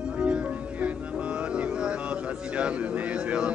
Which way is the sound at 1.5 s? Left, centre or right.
Centre.